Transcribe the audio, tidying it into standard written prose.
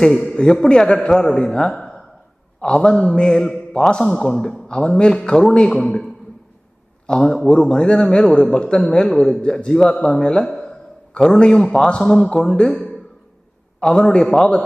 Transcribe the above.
சரி, எப்படி அகற்றார் அப்படின்னா, அவன் மேல் பாசம் கொண்டு, அவன் மேல் கருணை கொண்டு, அவன் ஒரு மனிதன் மேல், ஒரு பக்தன் மேல், ஒரு ஜீவாத்மா மேல கருணையும் பாசமும் கொண்டு அவனுடைய பாவத்தை.